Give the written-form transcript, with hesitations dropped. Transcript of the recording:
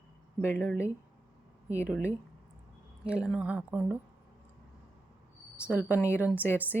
ಬೆಳ್ಳುಳ್ಳಿ, ಈರುಳ್ಳಿ ಎಲ್ಲನೂ ಹಾಕ್ಕೊಂಡು ಸ್ವಲ್ಪ ನೀರನ್ನು ಸೇರಿಸಿ.